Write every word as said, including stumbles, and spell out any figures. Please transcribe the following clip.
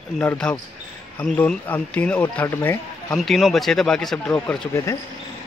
नरधव, हम दोनों, हम तीन और थर्ड में हम तीनों बचे थे, बाकी सब ड्रॉप कर चुके थे।